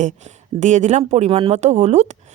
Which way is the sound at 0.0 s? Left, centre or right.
Right.